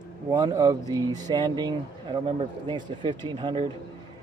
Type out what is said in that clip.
One of the sanding, I don't remember, I think it's the 1500.